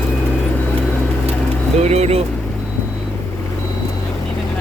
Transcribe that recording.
ดูดูดู